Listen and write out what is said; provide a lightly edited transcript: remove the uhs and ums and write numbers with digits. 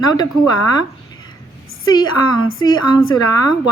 နောက်တစ်ခုက စီအောင်စီအောင်ဆိုတာ